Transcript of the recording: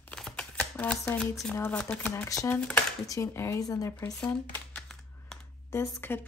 What else do I need to know about the connection between Aries and their person? This could